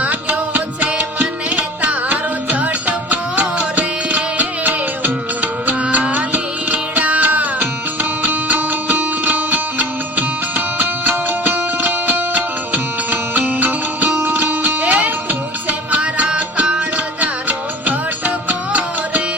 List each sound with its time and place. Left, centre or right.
0.0 s music: right
18.4 s music: right